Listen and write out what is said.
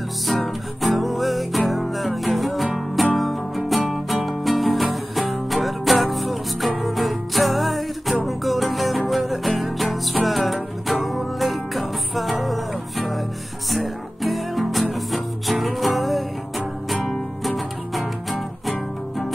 Where the black folks gonna die, don't go to heaven where the angels fly. Go and lake up fire, fly, sing to the 4th of July.